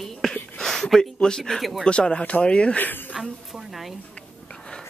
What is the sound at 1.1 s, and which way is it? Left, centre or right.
Speech, centre.